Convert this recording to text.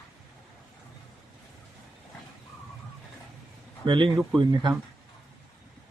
แบริ่งลูกปืนนะครับ